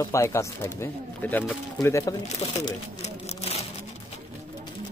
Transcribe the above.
পায়ে কাজ থাকবে। এটা আমরা খুলে দেখাবেন একটু কষ্ট করে।